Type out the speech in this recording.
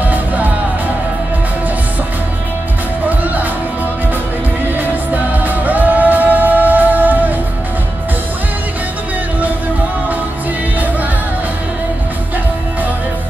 Lives. On the life of money, but they missed out. Right. Waiting in the middle of their own divide. Yeah.